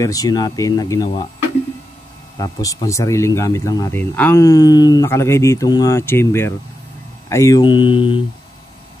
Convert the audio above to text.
Version natin na ginawa. Tapos pansariling gamit lang natin. Ang nakalagay ditong chamber ay yung